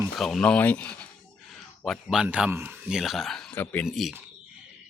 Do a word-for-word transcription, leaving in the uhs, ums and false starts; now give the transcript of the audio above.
เขาน้อย วัดบ้านถ้ำนี่แหละค่ะก็เป็นอีก